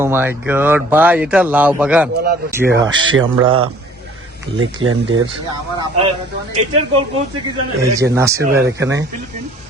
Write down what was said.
মাই god ভাই, এটা লাউ বাগান। যে আসছি আমরা লেকল্যান্ডের, এটার গল্প হচ্ছে কি জানেন? এই যে নাসির ভাইয়ের এখানে।